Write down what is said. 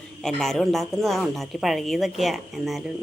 എല്ലാവരും ഉണ്ടാക്കുന്നതാണ്, ഉണ്ടാക്കി പഴകിയതൊക്കെയാണ്. എന്നാലും.